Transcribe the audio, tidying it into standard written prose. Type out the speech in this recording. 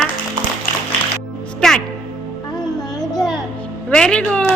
Start. Very good.